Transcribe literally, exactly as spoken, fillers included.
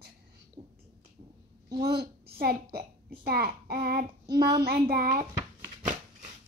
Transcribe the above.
Won't, said Dad, Mom and Dad.